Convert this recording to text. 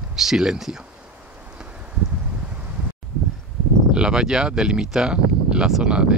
Silencio. La valla delimita la zona de